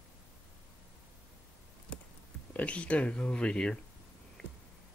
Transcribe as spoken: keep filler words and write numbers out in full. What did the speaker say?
I just uh, go over here.